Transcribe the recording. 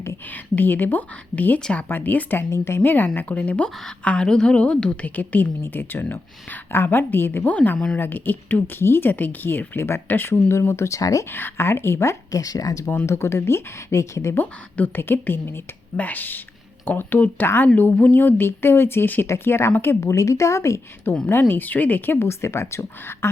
দিয়ে দেব, দিয়ে চাপা দিয়ে স্ট্যান্ডিং টাইমে রান্না করে নেব আরও ধরো 2 থেকে 3 মিনিটের জন্য। আবার দিয়ে দেবো নামানোর আগে একটু ঘি, যাতে ঘিয়ের ফ্লেভারটা সুন্দর মতো ছাড়ে। আর এবার গ্যাসের আঁচ বন্ধ করে দিয়ে রেখে দেবো 2 থেকে 3 মিনিট। ব্যাস, কতটা লোভনীয় দেখতে হয়েছে সেটা কি আর আমাকে বলে দিতে হবে? তোমরা নিশ্চয়ই দেখে বুঝতে পারছো।